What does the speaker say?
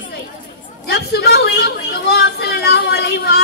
जब सुबह हुई तो वो आप सल्लल्लाहु अलैहि।